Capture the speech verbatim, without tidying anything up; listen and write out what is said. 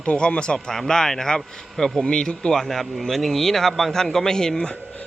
โทรเข้ามาสอบถามได้นะครับเผื่อผมมีทุกตัวนะครับ เหมือนอย่างนี้นะครับ บางท่านก็ไม่เห็น